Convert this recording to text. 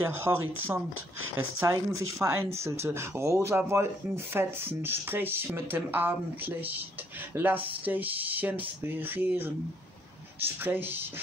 Der Horizont, es zeigen sich vereinzelte rosa Wolkenfetzen. Sprich mit dem Abendlicht, lass dich inspirieren. Sprich.